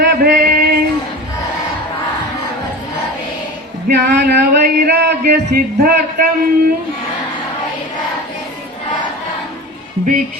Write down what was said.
ಲಭೆ. ಜ್ಞಾನ ವೈರಾಗ್ಯ ಸಿದ್ಧಾರ್ಥಂ.